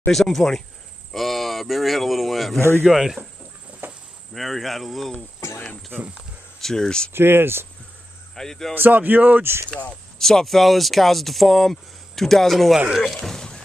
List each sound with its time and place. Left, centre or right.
0.1 s speech: centre
3.8 s cricket: right
4.3 s speech: centre
6.6 s speech: centre
7.1 s speech: right
8.4 s speech: centre
8.7 s speech: right
10.1 s speech: centre